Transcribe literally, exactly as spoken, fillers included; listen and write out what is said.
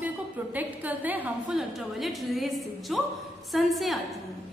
को प्रोटेक्ट करता है harmful ultraviolet rays से जो सन से आती है।